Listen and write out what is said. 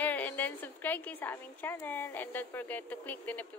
And then subscribe kayo sa aming channel. And don't forget to click the notification.